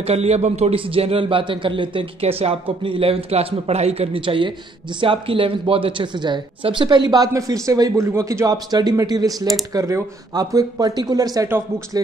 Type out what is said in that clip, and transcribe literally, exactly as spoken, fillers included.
कर लिया। अब हम थोड़ी सी जनरल बातें कर लेते हैं कि कैसे आपको अपनी इलेवेंथ क्लास में पढ़ाई करनी चाहिए जिससे आपकी इलेवेंथ बहुत अच्छे से जाए। सबसे पहली बात मैं फिर से वही बोलूँगा कि जो आप study material select कर रहे हो, आपको एक particular set of books लेनी।